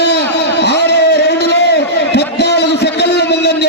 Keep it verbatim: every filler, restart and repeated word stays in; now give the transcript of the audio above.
ఆరవ రౌండ్ లో పద్నాలుగు సెకండ్ల ముందంజ.